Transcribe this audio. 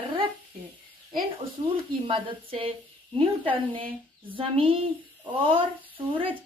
रखें। इन उसूल की मदद से न्यूटन ने ज़मीन और सूरज।